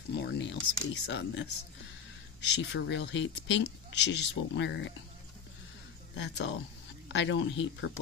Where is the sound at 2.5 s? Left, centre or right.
Left.